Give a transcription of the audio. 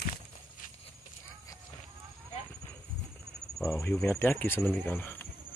Ó, o rio vem até aqui, se eu não me engano.